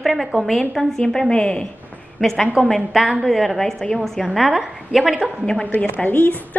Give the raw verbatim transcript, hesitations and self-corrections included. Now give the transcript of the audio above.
Siempre me comentan, siempre me, me están comentando y de verdad estoy emocionada. Ya Juanito, ya Juanito ya está listo.